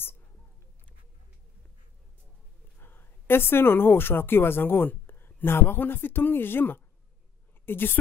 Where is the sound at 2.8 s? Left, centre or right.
Left.